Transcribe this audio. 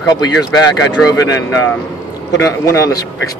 A couple years back, I drove it and went on the